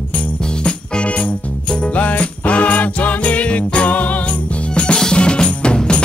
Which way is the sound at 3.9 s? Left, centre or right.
Left.